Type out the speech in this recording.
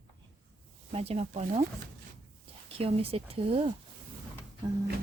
마지막 번호. 자, 귀요미 세트.